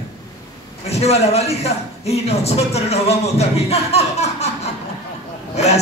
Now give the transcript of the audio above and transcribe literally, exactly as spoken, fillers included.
Me lleva la valija y nosotros nos vamos caminando. Gracias.